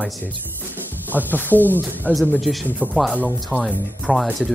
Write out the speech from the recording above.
I've performed as a magician for quite a long time prior to doing.